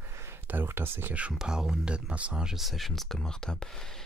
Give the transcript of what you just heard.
Dadurch, dass ich ja schon ein paar hundert Massagesessions gemacht habe.